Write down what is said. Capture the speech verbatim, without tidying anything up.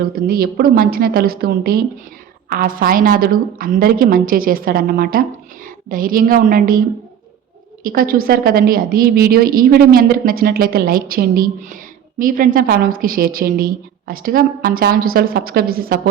జరుగుతుంది. ఎప్పుడు మంచినే తలుస్తూ ఉంటే ఆ సాయినాథుడు అందరికీ మంచే చేస్తాడన్నమాట. ధైర్యంగా ఉండండి. ఇక చూశారు కదండి, అది ఈ వీడియో. ఈ వీడియో మీ అందరికి నచ్చినట్లయితే లైక్ చేయండి, మీ ఫ్రెండ్స్ అండ్ ఫ్యామిలీస్కి షేర్ చేయండి. ఫస్ట్గా మన ఛానల్ చూసారు సబ్స్క్రైబ్ చేసి సపోర్ట్.